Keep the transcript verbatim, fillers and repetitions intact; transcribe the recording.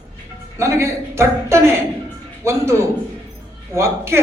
ನನಗೆ ತಟ್ಟನೆ ಒಂದು ವಾಕ್ಯ.